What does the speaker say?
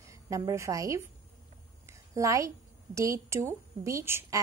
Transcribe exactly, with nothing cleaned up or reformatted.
Number five, Light Day two Beach.